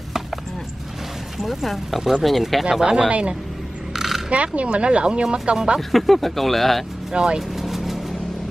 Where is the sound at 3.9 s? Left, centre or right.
Centre.